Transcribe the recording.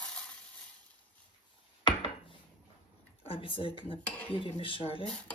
Обязательно перемешали.